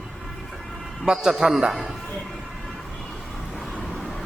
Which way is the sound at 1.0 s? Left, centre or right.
Centre.